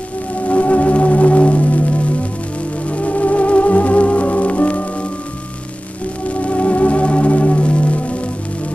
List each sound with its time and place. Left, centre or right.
0.5 s music: left
6.2 s music: left